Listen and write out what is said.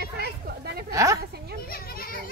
Fresco, dale fresco al señor.